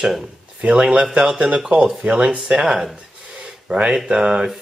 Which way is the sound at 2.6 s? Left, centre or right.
Centre.